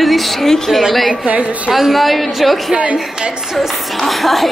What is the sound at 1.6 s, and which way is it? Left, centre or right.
A woman's voice, centre.